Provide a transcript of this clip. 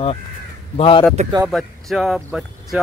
भारत का बच्चा बच्चा।